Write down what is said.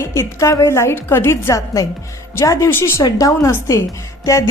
इतका वेळ लाईट कधीच जात नाही. ज्या दिवशी शटडाऊन असते त्या.